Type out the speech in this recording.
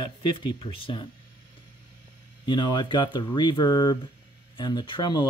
At 50%. You know, I've got the reverb and the tremolo.